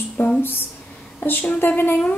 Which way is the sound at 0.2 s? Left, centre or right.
Left.